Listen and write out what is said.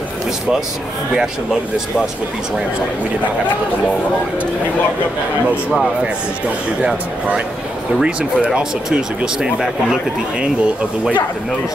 This bus, we actually loaded this bus with these ramps on it. We did not have to put the lower one on it. Most Renault factories don't do that. All right. The reason for that also too is if you'll stand back and look at the angle of the way that the nose